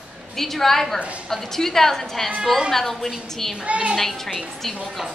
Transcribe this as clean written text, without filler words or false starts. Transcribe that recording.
The driver of the 2010 gold medal winning team, the Night Train, Steve Holcomb.